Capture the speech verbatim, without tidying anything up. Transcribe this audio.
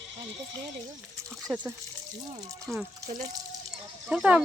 पक्षाचं. हां. कलर.